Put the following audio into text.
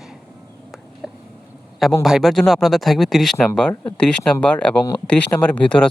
এবং ভাইবার জন্য আপনাদের থাকবে 30 নাম্বার, 30 নাম্বার এবং 30 নাম্বারের ভিতরে।